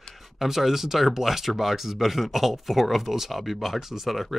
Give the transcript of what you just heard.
I'm sorry, this entire blaster box is better than all 4 of those hobby boxes that I